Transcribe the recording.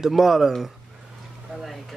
Tomorrow.